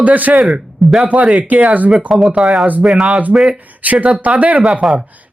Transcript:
দেশের ব্যাপারে কে আসবে ক্ষমতায়, আসবে না আসবে সেটা তাদের ব্যাপার।